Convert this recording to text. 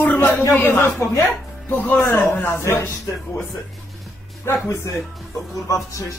Kurwa, Miał mówiła. spodnie? Po cholerę wylazłeś. Weź te łysy. Jak łysy? To kurwa w 3.